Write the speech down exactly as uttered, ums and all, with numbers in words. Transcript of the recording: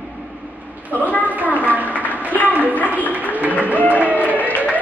ソロダンサーは平野咲。